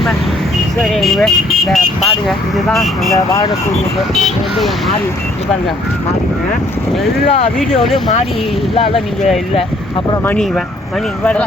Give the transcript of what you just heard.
சரி, இந்த பாருங்க, இதுதான் அங்கே வாழக்கூடியது. இது வந்து என் மாடி. இது பாருங்க மாடி. எல்லா வீடியோவிலையும் மாடி இல்லாத நீங்கள் இல்லை. அப்புறம் மணி, இவன் மணி இவன்.